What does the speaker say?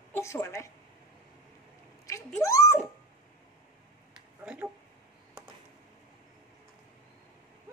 โอ้ สวยไหม